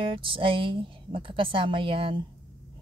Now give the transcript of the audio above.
Church ay magkakasama yan.